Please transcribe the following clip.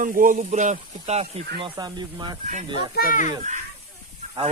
Angolo branco que tá aqui, com o nosso amigo Marcos Thunberg. Cadê ele?